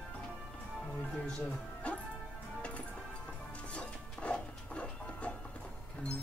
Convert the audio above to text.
Oh, wait, there's a... Can I